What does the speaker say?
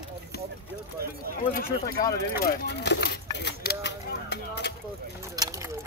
I wasn't sure if I got it anyway. Yeah, I mean, you're not supposed to need it anyway.